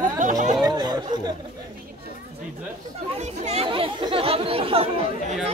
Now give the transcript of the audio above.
To właśnie. Widzę.